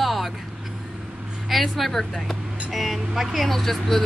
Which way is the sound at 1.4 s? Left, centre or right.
Centre.